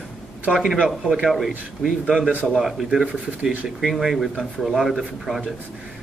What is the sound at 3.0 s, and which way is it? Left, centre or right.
Speech, right.